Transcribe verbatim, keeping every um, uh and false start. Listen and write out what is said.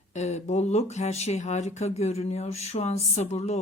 E, bolluk, her şey harika görünüyor. Şu an sabırlı.